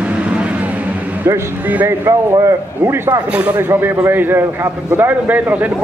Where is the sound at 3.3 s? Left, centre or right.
Right.